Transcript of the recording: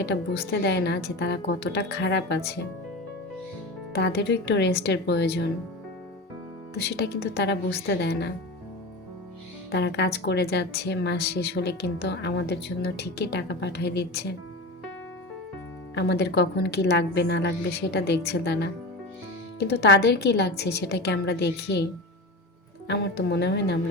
এটা বুঝতে দেয় না যে তারা কতটা খারাপ আছে, তাদেরও একটু রেস্টের প্রয়োজন। তো সেটা কিন্তু তারা বুঝতে দেয় না। তারা কাজ করে যাচ্ছে, মাস শেষ হলে কিন্তু আমাদের জন্য ঠিকই টাকা পাঠিয়ে দিচ্ছে। আমাদের কখন কি লাগবে না লাগবে সেটা দেখছে তারা, কিন্তু তাদের কি লাগছে সেটা কি আমরা দেখি? আমার তো মনে হয় না আমরা।